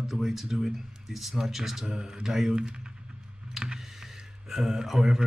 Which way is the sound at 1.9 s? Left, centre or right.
Centre.